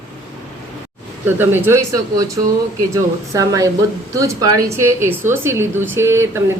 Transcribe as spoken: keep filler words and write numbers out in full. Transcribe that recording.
તો તમે જોઈ શકો છો કે જો સામાએ બધું જ પાણી છે એ શોષી લીધું છે. તમને.